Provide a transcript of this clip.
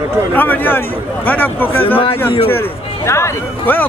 Ahmed Ally, baada ya kupokea zawadi ya mchele, wewe.